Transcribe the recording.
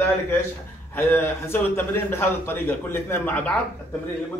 إيش؟ حنسوي التمرين بهذه الطريقة، كل اثنين مع بعض. التمرين لمدة.